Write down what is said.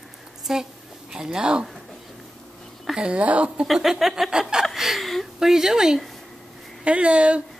Say hello. Hello. What are you doing? Hello.